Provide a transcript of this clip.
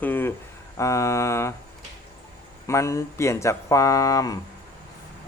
คือ มันเปลี่ยนจากความ